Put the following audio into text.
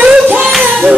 You can.